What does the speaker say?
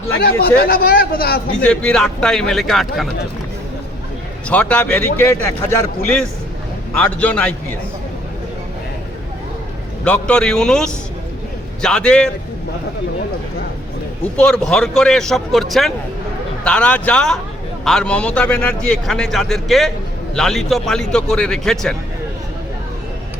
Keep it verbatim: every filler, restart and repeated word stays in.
লাগিয়েছে বিজেপির আটটা এমএলএকে আটকানোর জন্য। ছটা ব্যারিকেড, এক হাজার পুলিশ, আটজন আইপিএস। ডক্টর ইউনুস যাদের উপর ভর করে এসব করছেন তারা যা, আর মমতা ব্যানার্জি এখানে যাদেরকে লালিত পালিত করে রেখেছেন।